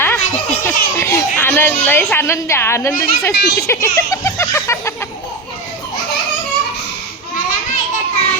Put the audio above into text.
आनंद, लयच आनंद आनंद दिसत. मला माहित.